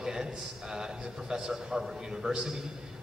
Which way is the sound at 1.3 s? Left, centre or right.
Centre.